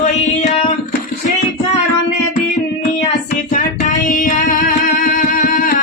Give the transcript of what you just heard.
লইয়া, সেই কারণে দিন নিয়াছি কাটাইয়া।